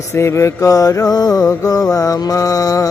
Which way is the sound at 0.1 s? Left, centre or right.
Left.